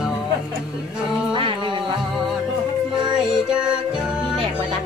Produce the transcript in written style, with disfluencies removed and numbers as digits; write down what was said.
ที่แรกว่าตัด